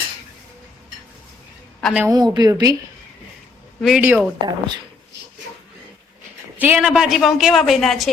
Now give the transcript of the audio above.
અને હું ઊભી ઊભી વિડીયો ઉતારું છું. જીયાના ભાજી પાઉં કેવા બન્યા છે?